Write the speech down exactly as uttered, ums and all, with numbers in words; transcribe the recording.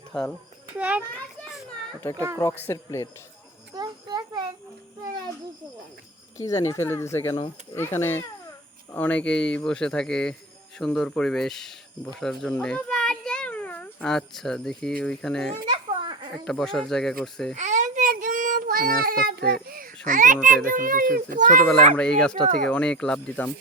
থাল, এটা একটা ক্রক্সের প্লেট। কি জানি ফেলে দিছে কেন। এখানে অনেকেই বসে থাকে, সুন্দর পরিবেশ বসার জন্যে। আচ্ছা দেখি, ওইখানে একটা বসার জায়গা করছে। আমি আস্তে আস্তে সম্পূর্ণটাই দেখানোর চেষ্টা করছি। ছোটবেলায় আমরা এই গাছটা থেকে অনেক লাভ দিতাম।